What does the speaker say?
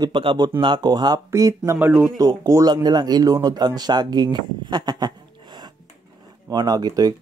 Pag-abot nako, hapit na maluto, kulang na lang ilunod ang saging. Mao na gituy.